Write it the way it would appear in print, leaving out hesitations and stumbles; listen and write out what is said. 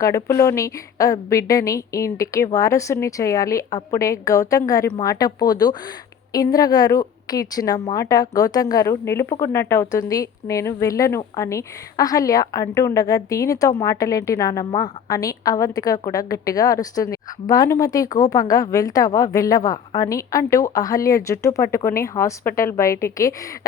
కడుపులోని బిడ్డని ఇంటికి వారసుని చేయాలి. అప్పుడే గౌతమ్ గారి మాట పోదు. ఇంద్ర గారుకి ఇచ్చిన మాట గౌతమ్ గారు నిలుపుకున్నట్టు అవుతుంది. నేను వెళ్ళను అని అహల్య అంటూ ఉండగా, దీనితో మాటలేంటి నానమ్మ అని అవంతిక కూడా గట్టిగా అరుస్తుంది. భానుమతి కోపంగా వెళ్తావా వెళ్ళవా అని అంటూ అహల్య జుట్టు పట్టుకుని హాస్పిటల్ బయటికి.